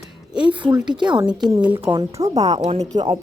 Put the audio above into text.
এই ফুলটিকে অনেকে নীলকণ্ঠ বা অনেকে।